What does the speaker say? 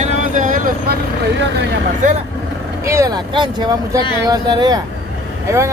Vamos a ver los pasos prohibidos de doña Marcela y de la cancha, va muchacha, ahí va a estar ella. Ahí van.